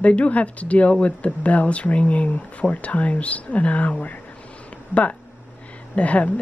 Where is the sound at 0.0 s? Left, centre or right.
Left.